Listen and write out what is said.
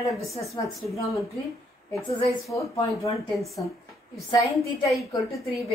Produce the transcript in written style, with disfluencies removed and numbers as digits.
Business Maths Trigonometry, exercise 4.1 10 sum. If sin theta equal to 3 by